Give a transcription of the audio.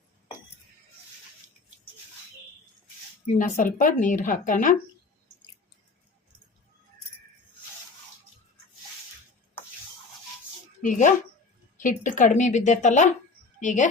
ಇನ್ನು ಸ್ವಲ್ಪ ನೀರು ಹಾಕೋಣ. ಈಗ ಹಿಟ್ಟು ಕಡಿಮೆ ಬಿದ್ದೈತಲ್ಲ, ಈಗ.